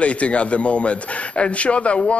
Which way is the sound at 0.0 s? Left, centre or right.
Left.